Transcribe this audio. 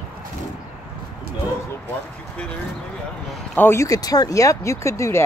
Who knows? A little barbecue pit area, maybe? I don't know. Oh, you could turn. Yep, you could do that.